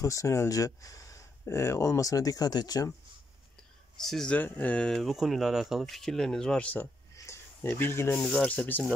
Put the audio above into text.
Profesyonelce olmasına dikkat edeceğim. Siz de bu konuyla alakalı fikirleriniz varsa, bilgileriniz varsa bizimle